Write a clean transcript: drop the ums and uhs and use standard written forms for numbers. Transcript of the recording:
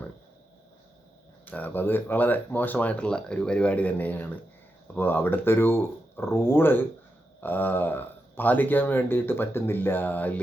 അപ്പോൾ അത് വളരെ മോശമായിട്ടുള്ള ഒരു പരിപാടി തന്നെയാണ്. അപ്പോൾ അവിടുത്തെ ഒരു റൂള് പാലിക്കാൻ വേണ്ടിയിട്ട് പറ്റുന്നില്ല.